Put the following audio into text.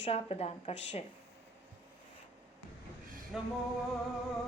પ્રદાન કરશે. નમો.